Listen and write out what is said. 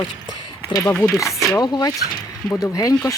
Треба воду стягувати, бо довгенько.